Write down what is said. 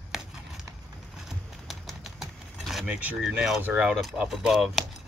And make sure your nails are out up above.